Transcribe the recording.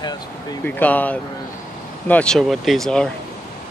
We got, not sure what these are.